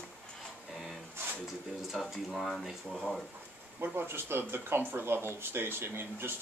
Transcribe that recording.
And it was a tough D-line. They fought hard. What about just the comfort level, Stacy? I mean, just